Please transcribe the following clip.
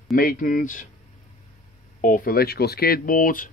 Maintenance of electrical skateboards.